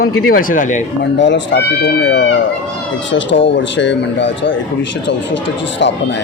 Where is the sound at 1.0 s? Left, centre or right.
Left.